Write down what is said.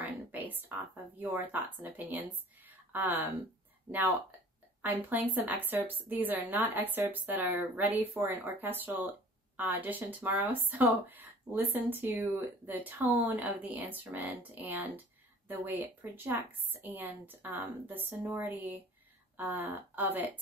Based off of your thoughts and opinions. Now, I'm playing some excerpts. These are not excerpts that are ready for an orchestral audition tomorrow, so listen to the tone of the instrument and the way it projects and the sonority of it.